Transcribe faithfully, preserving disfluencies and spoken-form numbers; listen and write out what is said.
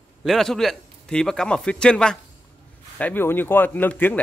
Nếu là sub điện thì bác cắm ở phía trên vang. Đấy, ví dụ như có nâng tiếng để.